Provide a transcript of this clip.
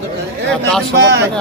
তার সমর্থনে।